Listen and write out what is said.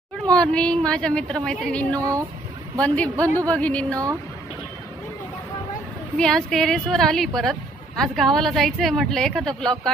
Good morning माझ्या मित्रमैत्रिणींनो, बंधू भगिनींनो. मी आज टेरेसवर आली परत. आज गावाला जायचंय म्हटलं एखादा ब्लॉग.